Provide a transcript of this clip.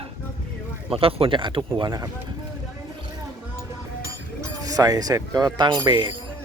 มันก็ควรจะอัดทุกหัวนะครับ ใส่เสร็จก็ตั้งเบรก